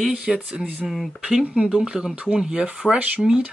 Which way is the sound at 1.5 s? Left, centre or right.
Right.